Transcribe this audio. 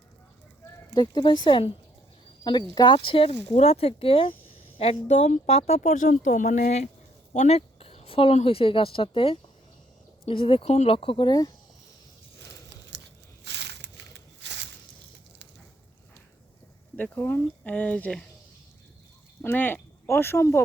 দেখতে পাইছেন, মানে গাছের গোড়া থেকে একদম পাতা পর্যন্ত মানে অনেক ফলন হয়েছে এই গাছটাতে। এই যে দেখুন, লক্ষ্য করে দেখুন, এই যে মানে অসম্ভব।